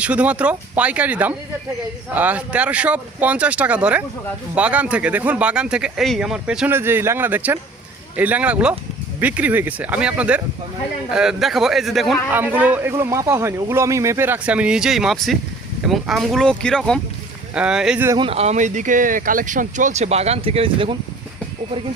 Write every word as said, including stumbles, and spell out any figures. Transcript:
শুধুমাত্র পাইকারি দাম তেরোশো পঞ্চাশ টাকা দরে বাগান থেকে। দেখুন বাগান থেকে এই আমার পেছনে যে ল্যাংড়া দেখছেন, এই ল্যাংড়াগুলো বিক্রি হয়ে গেছে। আমি আপনাদের আহ, দেখাবো। এই যে দেখুন আমগুলো, এগুলো মাপা হয়নি, ওগুলো আমি মেপে রাখছি, আমি নিজেই মাপছি। এবং আমগুলো কীরকম, আহ, এই যে দেখুন আম এইদিকে কালেকশন চলছে বাগান থেকে। এই যে দেখুন উপরে কিন্তু।